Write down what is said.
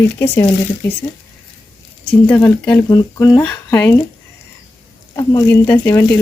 వీటికి 70 రూపీస్. చింతపలకాయలు కొనుక్కున్న ఆయన అమ్మ ఇంత 70.